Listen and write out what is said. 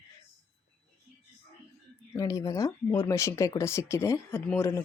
ನೋಡಿ, ಇವಾಗ 3 ಮೆಣಸಿನ್ಕಾಯಿ ಕೂಡ ಸಿಕ್ಕಿದೆ. ಅದು ಮೂರನ್ನು.